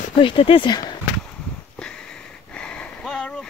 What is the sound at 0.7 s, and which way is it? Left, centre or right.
Speech, left.